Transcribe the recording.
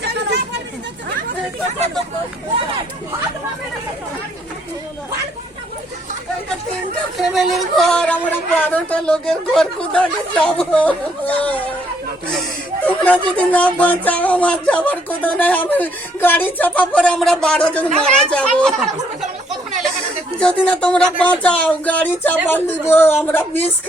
এটা তিনটা ফ্যামিলির ঘর, আমরা 12টা লোকের ঘর, কোথায় যাব? তোমরা যদি না বাঁচাও, আমার যাবার কোথাও নাই। আমি গাড়ি চাপা পরে আমরা 12 জন মারা যাবো। যদি না তোমরা বাঁচাও, গাড়ি চাপা দিব আমরা বিষ।